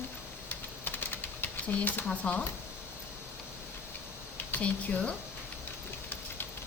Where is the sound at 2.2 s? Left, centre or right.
Left.